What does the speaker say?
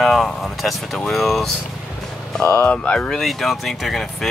Now I'm gonna test fit the wheels. I really don't think they're gonna fit.